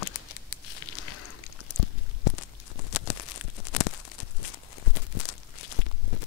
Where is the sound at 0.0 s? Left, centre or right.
Left.